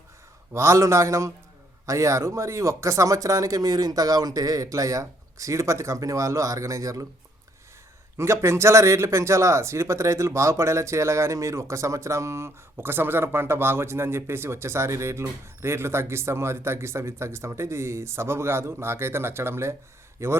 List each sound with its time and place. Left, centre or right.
0.5 s speech: right
8.2 s speech: right